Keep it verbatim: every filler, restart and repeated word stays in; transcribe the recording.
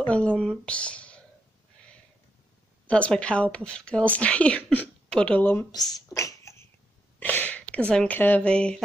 Butterlumps. That's my Powerpuff Girl's name. Butterlumps. Because I'm curvy.